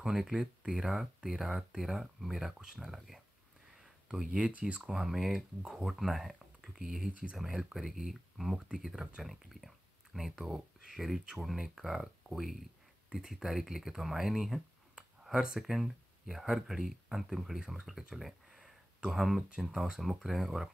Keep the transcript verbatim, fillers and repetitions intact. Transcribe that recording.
होने के लिए तेरा तेरा तेरा मेरा कुछ ना लगे। तो ये चीज़ को हमें घोटना है, क्योंकि यही चीज़ हमें हेल्प करेगी मुक्ति की तरफ जाने के लिए। नहीं तो शरीर छोड़ने का कोई तिथि तारीख लेके तो हम आए नहीं हैं। हर सेकंड या हर घड़ी अंतिम घड़ी समझ करके चलें तो हम चिंताओं से मुक्त रहें और।